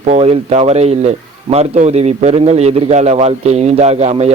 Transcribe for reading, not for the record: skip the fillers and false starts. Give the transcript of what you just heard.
போவதில் தவறே இல்லை. மருத்துவ உதவி பெறுங்கள். எதிர்கால வாழ்க்கை இனிதாக அமைய.